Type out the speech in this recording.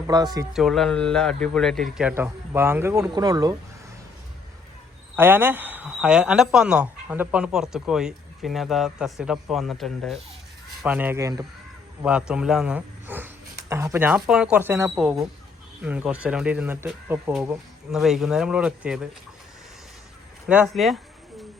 ഇവിടെ സിറ്റോളിൽ നല്ല അടിപൊളിയായിട്ട് ഇരിക്കുക കേട്ടോ. ബാങ്ക് കൊടുക്കണുള്ളൂ. അയാനെ എന്റെ ഒപ്പം വന്നോ? എന്റെ ഒപ്പമാണ് പുറത്തേക്ക് പോയി. പിന്നെ അതാ തസിയുടെ ഒപ്പം വന്നിട്ടുണ്ട്. പണിയൊക്കെ കഴിഞ്ഞിട്ട് ബാത്റൂമിലാണ്. അപ്പം ഞാൻ ഇപ്പോൾ കുറച്ച് നേരം പോകും. കുറച്ച് നേരം കൂടി ഇരുന്നിട്ട് ഇപ്പോൾ പോകും. ഇന്ന് വൈകുന്നേരം നമ്മളിവിടെ എത്തിയത് അല്ലേ അസ്ലിയെ?